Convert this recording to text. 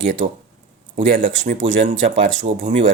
येतो. उद्या लक्ष्मीपूजनच्या पार्श्वभूमीवर.